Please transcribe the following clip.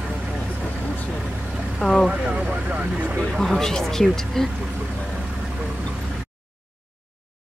Oh. Oh, she's cute.